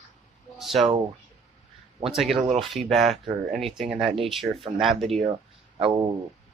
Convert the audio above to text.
So once I get a little feedback or anything in that nature from that video, I will.